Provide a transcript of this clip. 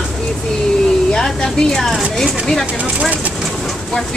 Y si ya tal día le dice, mira que no puedo, pues.